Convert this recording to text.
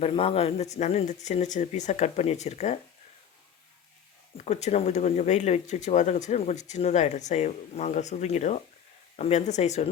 மாங்காய் வந்து நான் இந்த சின்ன சின்ன பீஸாக கட் பண்ணி வச்சுருக்கேன். கொஞ்சம் நம்ம இது கொஞ்சம் வெயிலில் வச்சு வச்சு வதங்கிச்சுன்னா கொஞ்சம் சின்னதாகிடும், மாங்காய் சுருங்கிடும். நம்ம எந்த சைஸ் வேணுமோ.